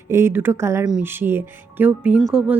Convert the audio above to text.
এই দুটো কালার মিশিয়ে। কেউ পিঙ্কও।